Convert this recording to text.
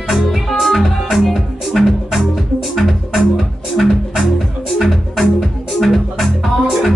Keep on working.